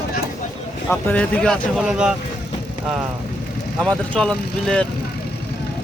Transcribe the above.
আপনার এদিকে আছে হলো গা আমাদের চলন বিলের।